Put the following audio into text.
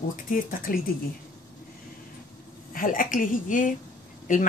وكتير تقليدية. هالأكلة هي.